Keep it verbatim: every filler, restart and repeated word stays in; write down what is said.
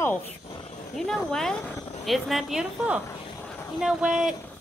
You know what? Isn't that beautiful? You know what?